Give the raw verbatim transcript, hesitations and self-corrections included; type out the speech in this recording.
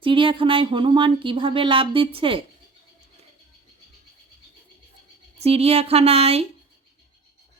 চিড়িয়াখানায় হনুমান কিভাবে লাফ দিচ্ছে? চিড়িয়াখানায়।